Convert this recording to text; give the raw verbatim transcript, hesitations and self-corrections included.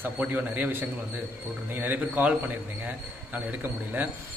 சப்போர்ட்டிவாக நிறைய விஷயங்கள் வந்து போட்டிருந்தீங்க. நிறைய பேர் கால் பண்ணியிருந்தீங்க, என்னால் எடுக்க முடியல.